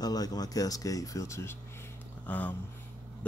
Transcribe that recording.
I like my Cascade filters.